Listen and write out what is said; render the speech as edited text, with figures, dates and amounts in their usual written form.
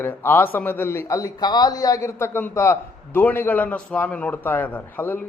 ಆ ಸಮಯದಲ್ಲಿ ಅಲ್ಲಿ ಖಾಲಿಯಾಗಿರ್ತಕ್ಕಂಥ ದೋಣಿಗಳನ್ನು ಸ್ವಾಮಿ ನೋಡ್ತಾ ಇದ್ದಾರೆ. ಹಲ್ಲೆಲೂಯಾ.